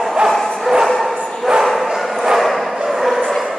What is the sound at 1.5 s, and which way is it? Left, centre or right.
Bow-wow, centre.